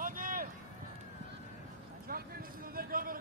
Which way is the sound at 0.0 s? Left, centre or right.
Right.